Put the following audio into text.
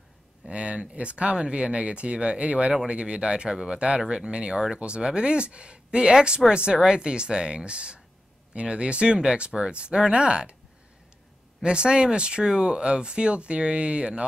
And it's common via negativa. Anyway, I don't want to give you a diatribe about that. I've written many articles about it. But the experts that write these things, you know, the assumed experts, they're not. The same is true of field theory and